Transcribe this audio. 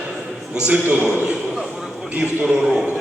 Василь Тодоні півтора року.